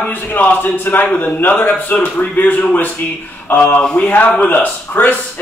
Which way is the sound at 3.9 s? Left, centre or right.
Left.